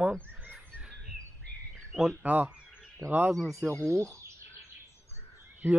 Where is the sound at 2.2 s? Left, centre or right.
Right.